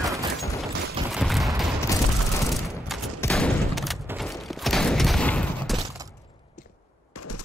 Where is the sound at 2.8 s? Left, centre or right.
Centre.